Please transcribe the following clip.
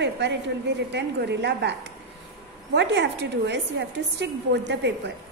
Paper, it will be written gorilla back. What you have to do is you have to stick both the paper.